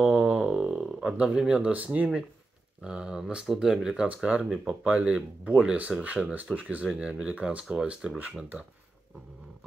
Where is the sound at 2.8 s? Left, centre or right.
Centre.